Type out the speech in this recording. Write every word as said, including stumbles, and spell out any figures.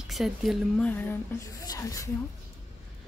كسات ديال الماعن، شوف شحال فيهم.